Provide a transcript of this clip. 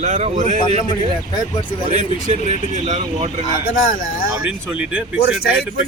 எல்லாரும் ஒரே பண்ண முடியல. பேப்பர்ஸ் ஒரே பிக்சட் ரேட்டுக்கு எல்லாரும் ஓட்டுறங்க அதனால அப்படின்னு சொல்லிட்டு பிக்சட் ஒரு ஸ்ட்ரைக். ரேட்டு.